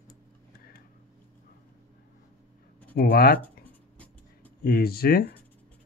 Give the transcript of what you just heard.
What is